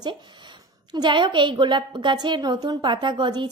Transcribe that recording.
যাই হোক, এই গোলাপ গাছের নতুন পাতা গজিয়েছে।